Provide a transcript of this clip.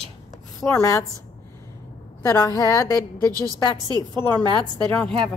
Floor mats that I had. They're just backseat floor mats. They don't have a